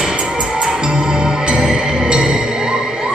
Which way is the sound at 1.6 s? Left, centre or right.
Right.